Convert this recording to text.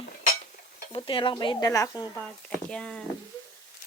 Buti na lang may dala akong bag. Ayan.